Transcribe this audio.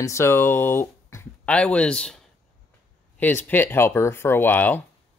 And so I was his pit helper for a while.